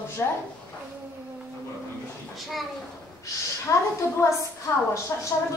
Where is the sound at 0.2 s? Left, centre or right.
Left.